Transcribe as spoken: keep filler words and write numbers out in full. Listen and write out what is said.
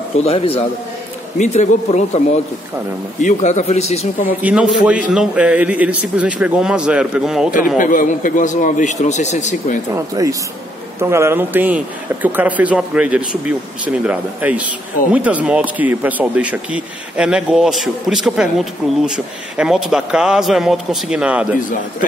Toda revisada. Me entregou pronta a moto. Caramba. E o cara tá felicíssimo com a moto. E não foi, não, é, ele, ele simplesmente pegou uma zero, pegou uma outra moto. ele Pegou, pegou uma V-Strom seiscentos e cinquenta. Pronto, é isso. Então, galera, não tem... É porque o cara fez um upgrade, ele subiu de cilindrada. É isso. Oh. Muitas motos que o pessoal deixa aqui é negócio. Por isso que eu pergunto pro Lúcio, é moto da casa ou é moto consignada? Exato. Então,